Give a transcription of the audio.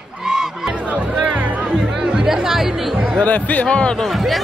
That's all you need. Yeah, that fit hard though.